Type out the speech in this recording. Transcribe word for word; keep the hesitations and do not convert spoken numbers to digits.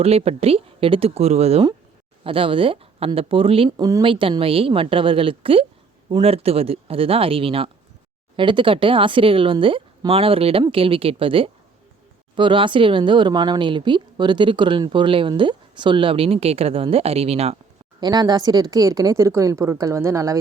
பொருளை பற்றி எடுத்து கூறுவதும், அதாவது அந்த பொருளின் உண்மைத்தன்மையை மற்றவர்களுக்கு உணர்த்துவது, அதுதான் அறிவினா. எடுத்துக்காட்டு, ஆசிரியர்கள் வந்து மாணவர்களிடம் கேள்வி கேட்பது. இப்போ ஒரு ஆசிரியர் வந்து ஒரு மாணவனை எழுப்பி ஒரு திருக்குறளின் பொருளை வந்து சொல்லு அப்படின்னு கேட்குறது வந்து அறிவினா. ஏன்னா அந்த ஆசிரியருக்கு ஏற்கனவே திருக்குறளின் பொருட்கள் வந்து நல்லாவே.